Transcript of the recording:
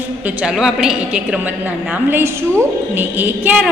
તો ચાલો આપણે એક એક રમતના નામ લઈશું ને એ ક્યાં